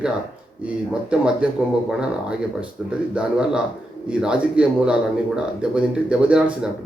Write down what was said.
ఈ మొత్తం మద్యం కుంభకోణాన్ని ఆగే పరిస్థితి ఉంటుంది. దానివల్ల ఈ రాజకీయ మూలాలన్నీ కూడా దెబ్బతినాల్సింది అంటున్నారు.